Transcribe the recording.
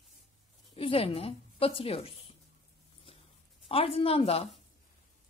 Üzerine batırıyoruz. Ardından da